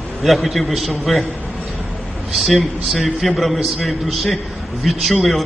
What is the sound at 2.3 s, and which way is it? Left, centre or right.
A man's voice, centre.